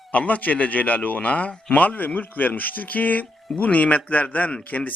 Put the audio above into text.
Allah Celle Celaluhu ona mal ve mülk vermiştir ki bu nimetlerden kendisi